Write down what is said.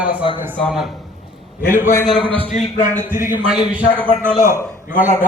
సహకరిస్తా ఉన్నారు. వెళ్ళిపోయింది అనుకున్న స్టీల్ ప్లాంట్ తిరిగి మళ్ళీ విశాఖపట్నంలో ఇవాళ.